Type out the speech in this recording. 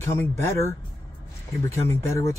Becoming better. You're becoming better with